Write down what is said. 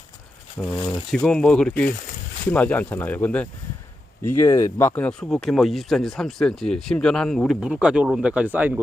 지금은 뭐 그렇게 심하지 않잖아요. 근데 이게 막 그냥 수북히 뭐 20cm, 30cm, 심지어는 한 우리 무릎까지 올라온 데까지 쌓인.